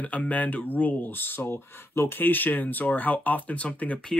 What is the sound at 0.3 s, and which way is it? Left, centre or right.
Speech, left.